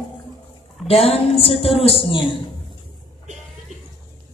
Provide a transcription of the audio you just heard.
Dan seterusnya.